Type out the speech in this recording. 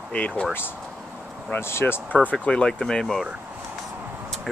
8 horse. Runs just perfectly like the main motor.